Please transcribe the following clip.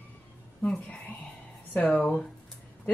Okay, so